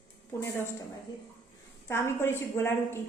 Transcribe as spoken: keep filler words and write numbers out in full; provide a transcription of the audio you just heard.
পৌনে দশটা বাজে। তো আমি করেছি গোলা রুটি।